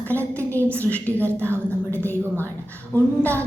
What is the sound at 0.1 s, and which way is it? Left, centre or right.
Speech, left.